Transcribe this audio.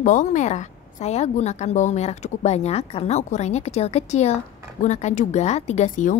Bawang merah. Saya gunakan bawang merah cukup banyak karena ukurannya kecil-kecil. Gunakan juga 3 siung.